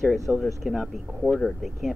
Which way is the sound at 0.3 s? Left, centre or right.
Centre.